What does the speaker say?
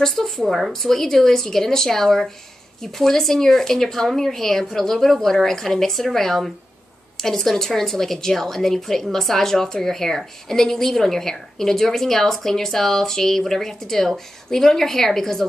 Crystal form. So what you do is you get in the shower, you pour this in your palm of your hand, put a little bit of water and kind of mix it around, and it's going to turn into like a gel, and then you put it, massage it all through your hair, and then you leave it on your hair. You know, do everything else, clean yourself, shave, whatever you have to do. Leave it on your hair because the